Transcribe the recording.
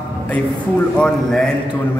A full-on LAN tournament.